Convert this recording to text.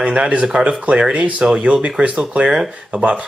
And that is a card of clarity, so you'll be crystal clear about